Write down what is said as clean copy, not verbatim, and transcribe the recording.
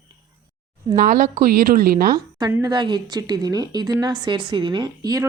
4 ಈರುಳ್ಳಿನ ಸಣ್ಣದಾಗಿ ಹೆಚ್ಚಿಟ್ಟಿದ್ದೀನಿ, ಇದನ್ನು ಸೇರಿಸಿದ್ದೀನಿ. ಈರುಳ್ಳಿ.